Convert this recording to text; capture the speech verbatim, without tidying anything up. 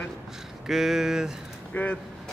끝. 끝.